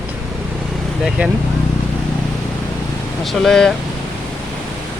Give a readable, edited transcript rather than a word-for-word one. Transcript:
দেখেন আসলে।